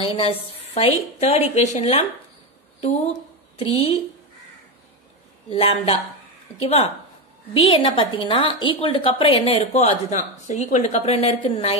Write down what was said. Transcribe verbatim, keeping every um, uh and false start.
Minus five. Third ஈக்குவேஷன்ல two three lambda. ஓகேவா? B என்ன பார்த்தீங்கன்னா ஈக்குவல்டுக்கு அப்புறம் என்ன இருக்கோ அதுதான். ஸோ ஈக்குவல்டுக்கு அப்புறம் என்ன இருக்கு? நைன்.